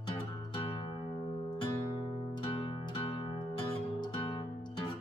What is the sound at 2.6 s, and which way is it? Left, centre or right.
Music, left.